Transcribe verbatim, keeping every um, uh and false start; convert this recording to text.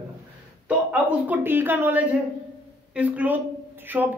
तो अब उसको टी का नॉलेज है, इस क्लोथ शॉप।